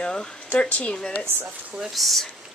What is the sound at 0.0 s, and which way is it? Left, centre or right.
Speech, centre.